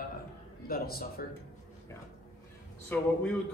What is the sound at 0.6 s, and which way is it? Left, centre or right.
Speech, left.